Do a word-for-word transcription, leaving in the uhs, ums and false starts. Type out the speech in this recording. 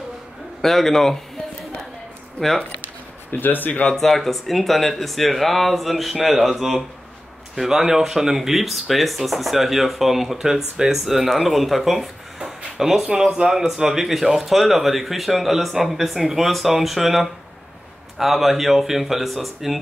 Ja, genau. Ja, wie Jessie gerade sagt, das Internet ist hier rasend schnell. Also wir waren ja auch schon im Glebe Space, das ist ja hier vom Hotel Space eine andere Unterkunft. Da muss man auch sagen, das war wirklich auch toll, da war die Küche und alles noch ein bisschen größer und schöner. Aber hier auf jeden Fall ist das Internet.